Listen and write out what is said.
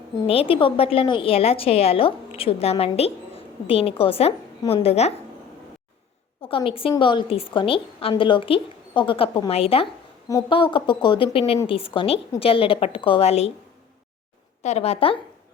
నేతి బొబ్బట్లను ఎలా చేయాలో చూద్దామండి. దీనికోసం ముందుగా ఒక మిక్సింగ్ బౌల్ తీసుకొని అందులోకి ఒక కప్పు మైదా, ముప్పావు కప్పు గోధుమ పిండిని తీసుకొని జల్లెడ పట్టుకోవాలి. తర్వాత.